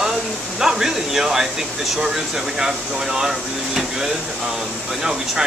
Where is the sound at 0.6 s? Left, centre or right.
Centre.